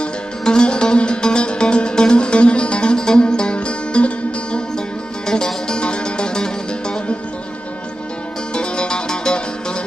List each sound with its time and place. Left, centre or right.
0.4 s music: left
5.2 s music: centre
8.5 s music: left